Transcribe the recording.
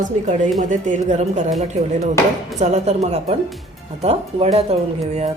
मी कढईमध्ये तेल गरम करायला ठेवलेलं होतं. चला तर मग आपण आता वड्या तळून घेऊयात.